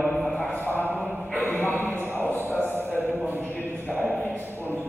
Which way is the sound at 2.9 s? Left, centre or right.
Right.